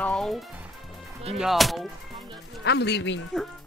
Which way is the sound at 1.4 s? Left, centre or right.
Centre.